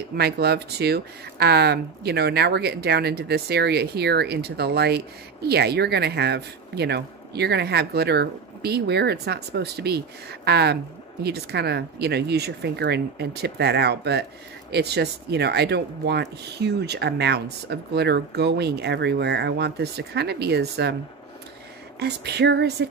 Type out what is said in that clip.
My glove too. You know, now we're getting down into this area here, into the light. Yeah, you're going to have glitter be where it's not supposed to be. You just kind of use your finger and tip that out. But it's just, I don't want huge amounts of glitter going everywhere. I want this to kind of be as pure as it